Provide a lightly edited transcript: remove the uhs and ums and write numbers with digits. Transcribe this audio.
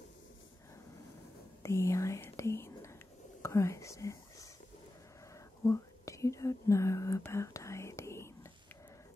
The iodine crisis. What you don't know about iodine.